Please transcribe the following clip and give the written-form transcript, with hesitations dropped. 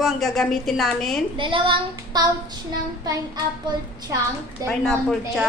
Ang gagamitin namin? Dalawang pouch ng pineapple chunk. Del Pineapple Monte.